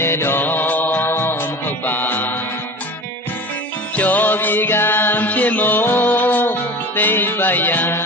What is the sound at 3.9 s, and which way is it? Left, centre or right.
Music, left.